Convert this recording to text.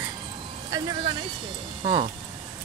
I've never gone ice skating. Huh.